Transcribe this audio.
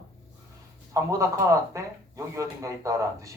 3보다 크거나 같대 여기 어딘가 있다라는 뜻이.